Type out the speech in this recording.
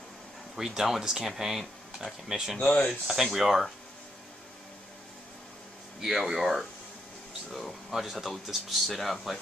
Are we done with this campaign? Okay, mission. Nice. I think we are. Yeah, we are. So I'll just have to let this sit out and play.